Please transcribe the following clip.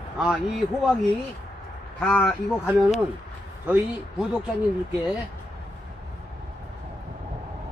이 호박이 다 익어 가면은 저희 구독자님들께.